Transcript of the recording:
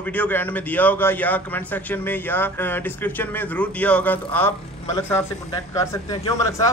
Video के and में दिया होगा या कमेंट सेक्शन में या डिस्क्रिप्शन में ज़रूर दिया होगा, तो आप मलिक साहब से कॉन्टैक्ट कर सकते हैं। क्यों मलिक साहब?